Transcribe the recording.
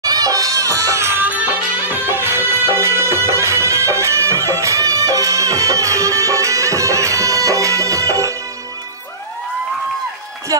(no speech)